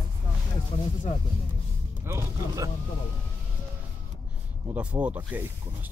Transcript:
Espanjalaista säätöä. Joo, kyllä. Tavalla. Mutta Fota ikkunasta.